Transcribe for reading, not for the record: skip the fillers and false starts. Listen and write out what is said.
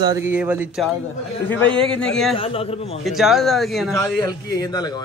की ये वाली 4000। इसी भाई ये कितने की है? 4 लाख रुपए मांग। ये 4000 की है ना? ये हल्की है, ये ना लगाओ।